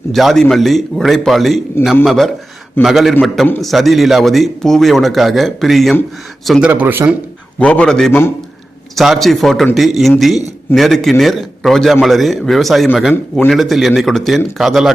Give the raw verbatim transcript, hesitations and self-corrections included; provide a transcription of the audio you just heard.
ஜாதி மல்லி, உழைப்பாளி, நம்மவர், மகளிர் மட்டும், சதி லீலாவதி, பூவே உனக்காக, பிரியம், சுந்தர புருஷன், கோபுர தீபம், சார்ச்சி ஃபோர் டுவெண்ட்டி, இந்தி, நேருக்கு நேர், ரோஜா மலரே, விவசாயி மகன், உன்னிடத்தில் என்னை கொடுத்தேன், காதலா.